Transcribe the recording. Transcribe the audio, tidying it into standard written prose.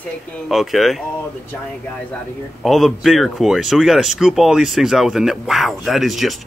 Taking all the giant guys out of here. All the bigger koi. So we got to scoop all these things out with a net. Wow, that is just